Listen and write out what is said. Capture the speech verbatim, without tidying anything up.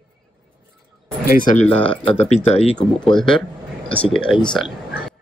Ahí sale la, la tapita ahí, como puedes ver. Así que ahí sale.